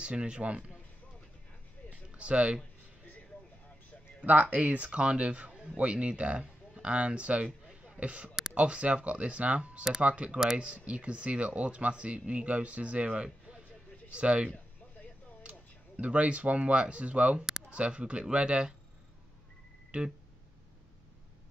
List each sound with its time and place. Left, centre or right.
0.0 s speech: right
1.9 s a sound: right
4.2 s speech: right
7.8 s a sound: right
8.5 s speech: right
16.0 s speech: right
19.9 s speech: right